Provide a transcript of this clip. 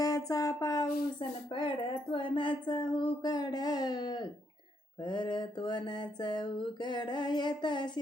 चा पाऊसन पडत्वन चौकड, परत्वन चौकड येत.